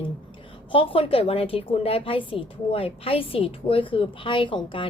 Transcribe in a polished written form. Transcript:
เพราะคนเกิดวันอาทิตย์คุณได้ไพ่สี่ถ้วย ไพ่สี่ถ้วยคือไพ่ของการ